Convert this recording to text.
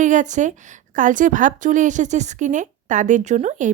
গেছে, কালচে ভাব চলে এসেছে স্কিনে, তাদের জন্য এই।